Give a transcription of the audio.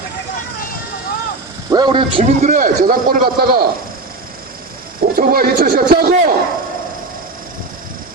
왜 우리 주민들의 재산권을 갖다가 국토부와 인천시가 짜고?